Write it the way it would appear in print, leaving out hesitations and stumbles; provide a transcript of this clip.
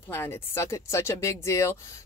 Plan. It's such a big deal.